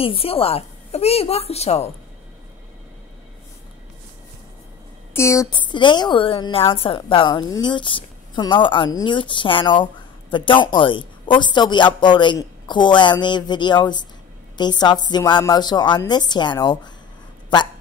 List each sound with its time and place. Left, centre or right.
0.0 s a woman's voice: centre
5.1 s a woman's voice: centre